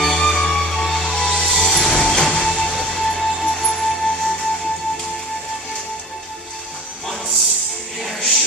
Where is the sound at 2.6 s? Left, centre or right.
Centre.